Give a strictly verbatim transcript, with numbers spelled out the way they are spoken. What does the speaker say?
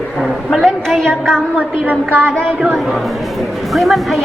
มันเล่นกายกรรมมาตีลังกาได้ด้วย เฮ้ยมันพย